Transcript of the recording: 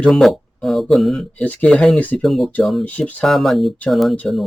종목은 SK하이닉스 변곡점 14만 6천원 전후.